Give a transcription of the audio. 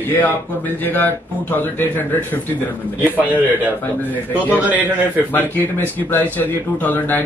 ये आपको मिल जाएगा 2850 दिरहम में। ये फाइनल रेट है आपका। फाइनल रेट है। 2850। मार्केट में इसकी प्राइस चल रही है 2900।